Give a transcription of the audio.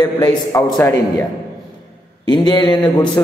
Place outside India. ഇന്ത്യയിൽ നിന്ന് goods.